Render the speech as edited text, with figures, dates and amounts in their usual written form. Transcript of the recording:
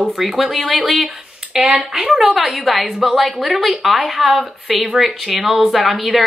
frequently lately. And I don't know about you guys, but like literally I have favorite channels that I'm either